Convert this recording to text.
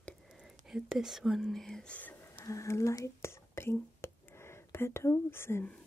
This one is light pink petals and